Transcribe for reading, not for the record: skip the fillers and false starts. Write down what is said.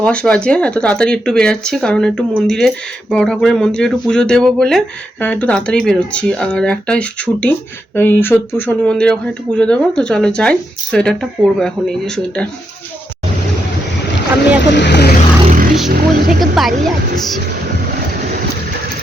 10 বাজে, এত তাড়াতাড়ি একটু বেরাচ্ছি কারণ একটু মন্দিরে, বড় ঠাকুরের মন্দিরে একটু পুজো দেবো বলে একটু তাড়াতাড়ি বেরোচ্ছি। আর একটা ছুটি, ওই সোদপুর শনি মন্দিরে ওখানে একটু পুজো দেবো। তো চলো যাই, সোয়েটারটা পরবো এখন, এই যে সোয়েটার। আমি এখন স্কুল থেকে বাড়ি যাচ্ছি।